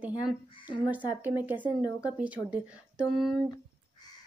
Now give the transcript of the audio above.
हैं अनवर साहब के मैं कैसे इन लोगों का पीछा छोड़ दूँ। तुम।